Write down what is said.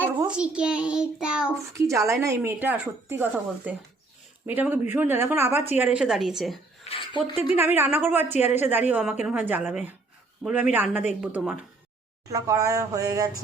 করবো। চিকেন এটাও। উফ, কি জ্বালায় না এই মেয়েটা, সত্যি কথা বলতে মেয়েটা আমাকে ভীষণ জ্বালায়। এখন আবার চেয়ারে এসে দাঁড়িয়েছে। প্রত্যেকদিন আমি রান্না করবো আর চেয়ারে এসে দাঁড়িয়ে ও আমাকে এরকম জ্বালাবে, বলবে আমি রান্না দেখবো তোমার। মশলা করা হয়ে গেছে।